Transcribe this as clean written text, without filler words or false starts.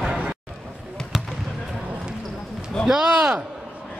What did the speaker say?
Ja!